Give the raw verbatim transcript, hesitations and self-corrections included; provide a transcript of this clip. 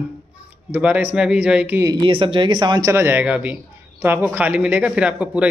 दोबारा इसमें अभी जो है कि ये सब जो है कि सामान चला जाएगा अभी, तो आपको खाली मिलेगा, फिर आपको पूरा।